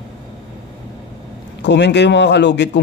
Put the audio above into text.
Comment kayo mga kalugit kung